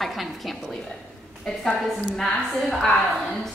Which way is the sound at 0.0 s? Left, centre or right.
Centre.